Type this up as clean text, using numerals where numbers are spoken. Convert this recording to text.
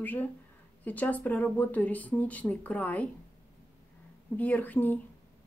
Уже сейчас проработаю ресничный край верхний.